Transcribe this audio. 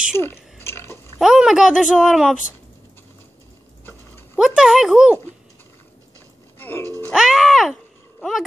Shoot. Oh my god, there's a lot of mobs. What the heck? Who? Ah! Oh my